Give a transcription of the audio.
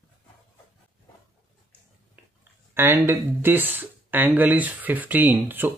and this angle is 15. So